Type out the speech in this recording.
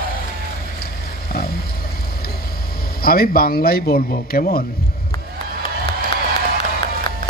আমি বাংলায় বলবো, কেমন?